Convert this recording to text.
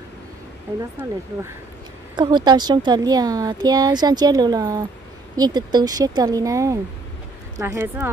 Nó sao lại luôn. Koj hu tau zoo kawg li os thiab zaj ntsiab lus los yeej tu tu siab kawg li na. Lam hais xwb.